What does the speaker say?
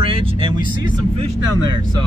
Bridge, and we see some fish down there, so.